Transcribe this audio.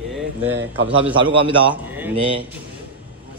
네, 감사합니다. 잘 먹고 갑니다. 네.